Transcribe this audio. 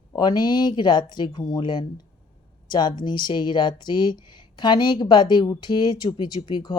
অনেক রাত্রে ঘুমোলেন। চাঁদনি সেই রাত্রে খানিক বাদে উঠে চুপি চুপি।